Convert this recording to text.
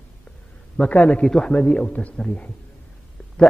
مكانك تحمدي أو تستريحي.